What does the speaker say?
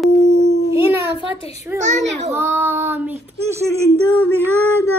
هنا فاتح شوي وهنا غامق. إيش الاندومي هذا؟